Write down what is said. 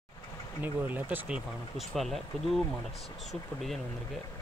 இன்றைக்கி ஒரு latest colour பார்க்கணும். புஷ்பாவில் புது models, super design வந்திருக்கு.